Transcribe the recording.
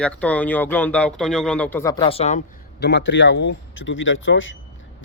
Jak kto nie oglądał, to zapraszam do materiału. Czy tu widać coś?